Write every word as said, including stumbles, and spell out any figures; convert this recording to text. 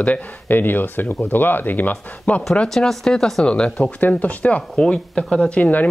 で利用することができます。まあ、プラチナステータスのね、特典としてはこういった形になり